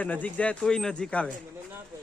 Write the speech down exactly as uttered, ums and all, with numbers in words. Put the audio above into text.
નજીક જાય તોય નજીક આવે.